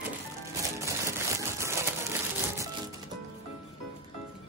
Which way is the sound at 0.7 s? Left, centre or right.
Centre.